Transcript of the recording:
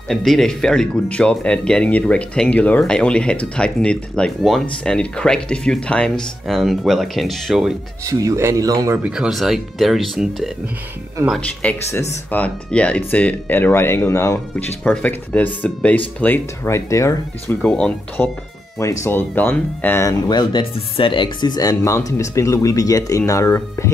I did a fairly good job at getting it rectangular. I only had to tighten it like once and it cracked a few times, and well, I can't show it to you any longer because there isn't much access. But yeah, it's at a right angle now, which is perfect. There's the base plate right there. This will go on top when it's all done. And well, that's the Z axis, and mounting the spindle will be yet another